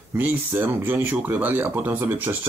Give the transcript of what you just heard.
Miejscem, gdzie oni się ukrywali, a potem sobie